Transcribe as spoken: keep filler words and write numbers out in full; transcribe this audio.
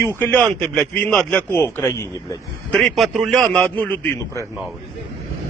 Ухилянти, блядь, війна для кого в країні, блядь? Три патруля на одну людину пригнали.